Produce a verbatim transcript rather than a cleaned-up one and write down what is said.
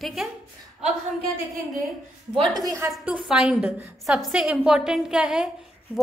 ठीक है, अब हम क्या देखेंगे, what we have to find. सबसे इंपॉर्टेंट क्या है?